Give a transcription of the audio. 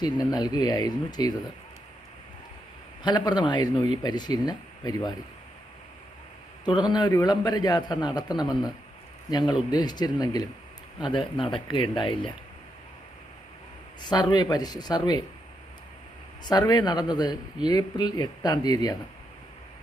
പരിശീലനം നൽകുകയായിരുന്നു ചെയ്തത്. ഫലപ്രദമായിരുന്നു ഈ പരിശീലന പരിപാടി. തുടർന്ന് ഒരു വിളംബര ജാഥ നടത്തണമെന്ന് ഞങ്ങൾ ഉദ്ദേശിച്ചിരുന്നെങ്കിലും അത് നടക്കുകയുണ്ടായില്ല. സർവേ നടന്നത് ഏപ്രിൽ 8-ാം തീയതിയാണ്.